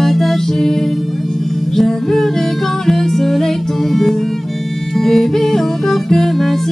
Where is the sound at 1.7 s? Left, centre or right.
Centre.